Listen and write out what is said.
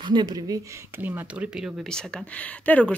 ბუნებრივი კლიმატური პირობებისაგან. და როგორც